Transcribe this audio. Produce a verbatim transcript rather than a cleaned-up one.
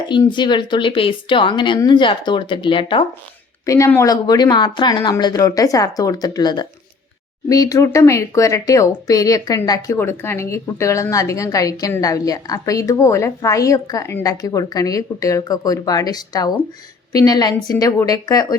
ഇഞ്ചി വെളുത്തുള്ളി പേസ്റ്റോ അങ്ങനെയൊന്നും ചേർത്ത് കൊടുത്തിട്ടില്ല കേട്ടോ. പിന്നെ മുളക് പൊടി മാത്രമാണ് നമ്മളിതിലോട്ട് ചേർത്ത് കൊടുത്തിട്ടുള്ളത്. ബീറ്റ്റൂട്ട് മെഴുക്കുവരട്ടിയോ ഉപ്പേരിയൊക്കെ ഉണ്ടാക്കി കൊടുക്കുകയാണെങ്കിൽ കുട്ടികളൊന്നും അധികം കഴിക്കണ്ടാവില്ല. അപ്പോൾ ഇതുപോലെ ഫ്രൈ ഒക്കെ ഉണ്ടാക്കി കൊടുക്കുകയാണെങ്കിൽ കുട്ടികൾക്കൊക്കെ ഒരുപാട് ഇഷ്ടമാവും. പിന്നെ ലഞ്ചിന്റെ കൂടെയൊക്കെ.